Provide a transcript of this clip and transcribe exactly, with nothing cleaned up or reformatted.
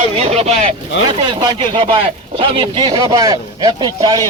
वीस रुपये, एकवीस पंचवीस रुपये, सव्वीस तीस रुपये, एकतीस चाळीस.